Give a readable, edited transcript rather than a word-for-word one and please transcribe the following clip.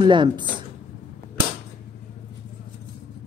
Lamps.